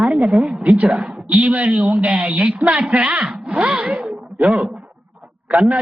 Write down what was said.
யாருங்க அது? டீச்சரா? இவர் உங்க ஹெட் மாஸ்டரா? யோ, கண்ணா.